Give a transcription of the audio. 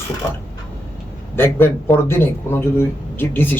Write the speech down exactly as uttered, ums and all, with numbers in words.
Super. দেখবেন পরদিনই কোনো যদি ডিসি।